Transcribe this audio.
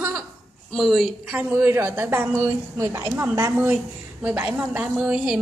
10, 20 rồi tới 30, 17 mầm 30, 17 mầm 30 thì.